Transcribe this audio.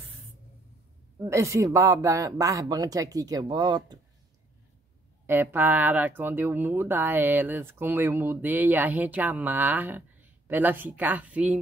Esse barbante aqui que eu boto é para quando eu mudar elas, como eu mudei, a gente amarra para ela ficar firme.